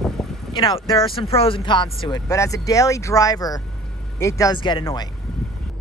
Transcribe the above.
You know, there are some pros and cons to it, but as a daily driver, it does get annoying.